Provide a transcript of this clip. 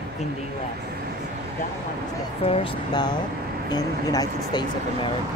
In the US. That one is the first bell in the United States of America.